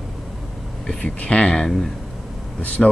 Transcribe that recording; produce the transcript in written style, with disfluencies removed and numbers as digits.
If you can, the snow